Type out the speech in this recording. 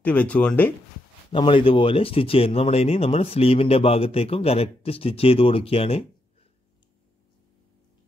വെച്ചുകൊണ്ട് നമ്മൾ ഇതുപോലെ സ്റ്റിച്ച് ചെയ്യുന്നു. നമ്മളിനി നമ്മൾ സ്ലീവിന്റെ ഭാഗത്തേക്കും കറക്റ്റ് സ്റ്റിച്ച് ചെയ്ത് കൊടുക്കുകയാണ്.